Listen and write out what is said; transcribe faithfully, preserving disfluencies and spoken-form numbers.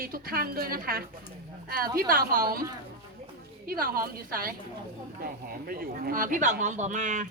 ทุกท่านด้วยนะคะ เอ่อพี่บ่าวหอม พี่บ่าวหอมอยู่สาย บ่าวหอมไม่อยู่ อ๋อพี่บ่าวหอมบอกมา